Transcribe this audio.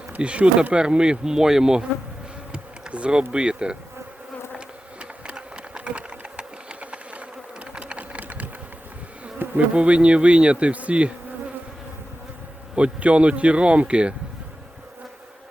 І що тепер ми маємо зробити? Ми повинні вийняти всі оттягнуті рамки.